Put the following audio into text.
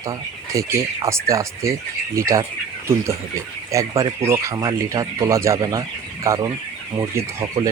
থেকে আস্তে আস্তে লিটার তুলতে হবে। একবারে পুরো খামার লিটার তোলা যাবে না, কারণ মুরগির ধকলের।